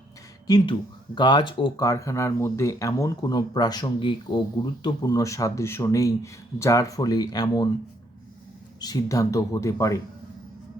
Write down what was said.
কিন্তু গাছ ও কারখানার মধ্যে এমন কোনো প্রাসঙ্গিক ও গুরুত্বপূর্ণ সাদৃশ্য নেই যার ফলে এমন সিদ্ধান্ত হতে পারে।